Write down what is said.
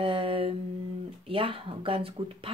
ja, ganz gut.